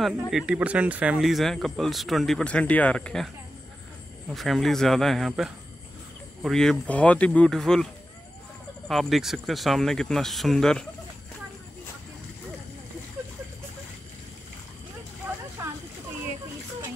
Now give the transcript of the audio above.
80% families हैं, couples 20% ही आ रखे हैं और फैमिलीज़ ज़्यादा हैं यहाँ पे। और ये बहुत ही ब्यूटीफुल, आप देख सकते हैं सामने कितना सुंदर।